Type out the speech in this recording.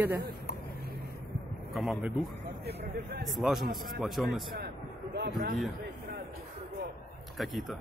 Командный дух, слаженность, сплоченность и другие какие-то.